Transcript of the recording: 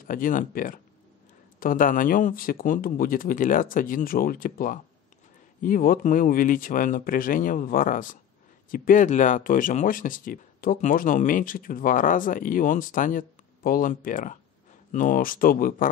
1 ампер. Тогда на нем в секунду будет выделяться 1 джоуль тепла. И вот мы увеличиваем напряжение в два раза. Теперь для той же мощности ток можно уменьшить в два раза, и он станет пол ампера. Но чтобы